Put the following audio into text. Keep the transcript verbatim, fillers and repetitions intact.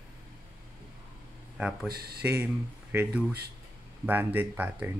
Tapos same, reduced, banded pattern.